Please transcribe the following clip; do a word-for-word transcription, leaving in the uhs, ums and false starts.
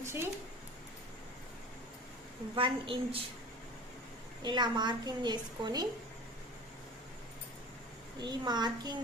One inch ఇలా marking చేసుకొని ఈ మార్కింగ్.